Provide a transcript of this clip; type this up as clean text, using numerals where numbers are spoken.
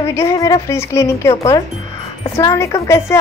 Video है मेरा fridge cleaning के ऊपर। अस्सलाम वालेकुम, कैसे?